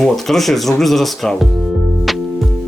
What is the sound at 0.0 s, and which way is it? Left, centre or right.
Speech, centre.